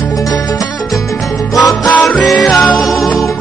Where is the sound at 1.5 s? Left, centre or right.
Left.